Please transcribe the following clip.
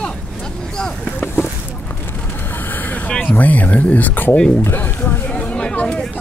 Man, it is cold.